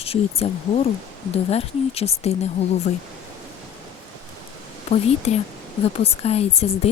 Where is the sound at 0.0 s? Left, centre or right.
Left.